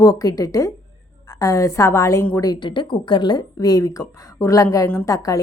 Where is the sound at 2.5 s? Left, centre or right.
Centre.